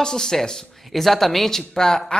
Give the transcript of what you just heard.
Sucesso, exatamente para